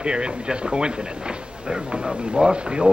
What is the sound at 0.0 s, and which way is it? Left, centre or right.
Speech, right.